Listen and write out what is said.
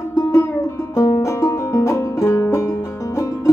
(no speech)